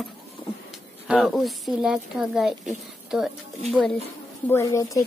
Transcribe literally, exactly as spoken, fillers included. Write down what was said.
हाँ। तो उस सिलेक्ट हो गई तो बोल बोल रहे थे।